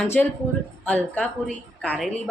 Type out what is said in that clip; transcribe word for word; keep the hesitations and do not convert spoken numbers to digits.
Manjalpur, Alkapuri, Karelibaug.